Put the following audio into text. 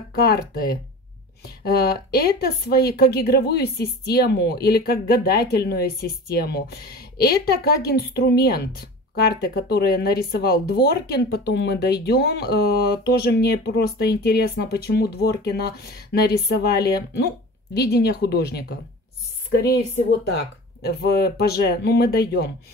Карты. Это свои, как игровую систему или как гадательную систему. Это как инструмент. Карты, которые нарисовал Дворкин, потом мы дойдем. Тоже мне просто интересно, почему Дворкина нарисовали. Ну, видение художника. Скорее всего так, в ПЖ. Ну, мы дойдем.